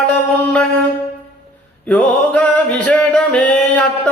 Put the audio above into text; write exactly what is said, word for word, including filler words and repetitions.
உண்ணல் யோக விசேடமே. அட்ட.